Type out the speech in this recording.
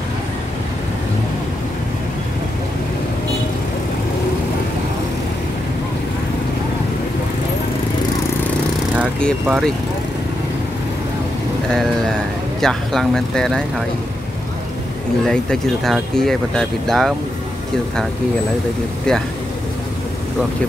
សណ្ឋាគារប៉ារីសដែលចាស់ខ្លាំងមែនទែនហើយ ហើយលែងទៅជាសណ្ឋាគារហើយ ប៉ុន្តែពីដើមជាសណ្ឋាគារ ឥឡូវទៅជាផ្ទះរបស់ជា